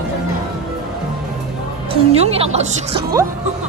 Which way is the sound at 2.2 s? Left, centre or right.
Centre.